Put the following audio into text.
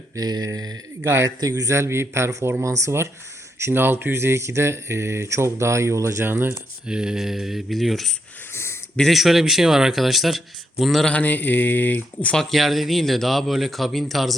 Gayet de güzel bir performansı var. Şimdi 602'de çok daha iyi olacağını biliyoruz. Bir de şöyle bir şey var arkadaşlar. Bunları hani ufak yerde değil de daha böyle kabin tarzı.